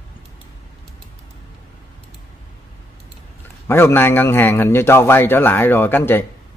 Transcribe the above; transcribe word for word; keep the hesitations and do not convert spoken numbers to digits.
Mấy hôm nay ngân hàng hình như cho vay trở lại rồi các anh chị.